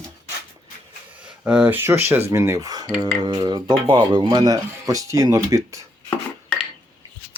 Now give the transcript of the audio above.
Що ще змінив? Добавив, у мене постійно під.